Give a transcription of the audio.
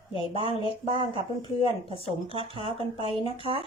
ใหญ่บ้างเล็กบ้างค่ะเพื่อนๆ ผสมคละเคล้ากันไปนะคะ